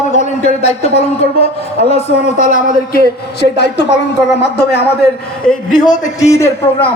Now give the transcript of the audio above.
ভলেন্টিয়ারের দায়িত্ব পালন করব। আল্লাহ সুবহানাহু ওয়া তাআলা আমাদেরকে সেই দায়িত্ব পালন করার মাধ্যমে আমাদের এই বৃহৎ একটি ঈদের প্রোগ্রাম।